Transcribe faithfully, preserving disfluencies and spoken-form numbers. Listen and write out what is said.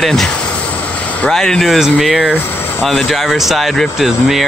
And right into his mirror on the driver's side, ripped his mirror.